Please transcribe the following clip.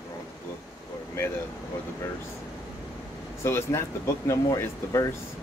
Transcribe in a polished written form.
On the book or meta or the verse. So it's not the book no more, it's the verse.